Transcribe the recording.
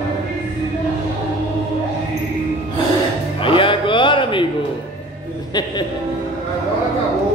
Aí agora, amigo? Agora acabou.